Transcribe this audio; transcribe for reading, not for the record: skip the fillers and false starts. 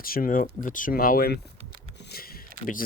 wytrzymałym, być.